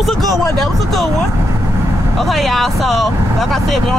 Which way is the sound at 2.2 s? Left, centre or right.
Centre.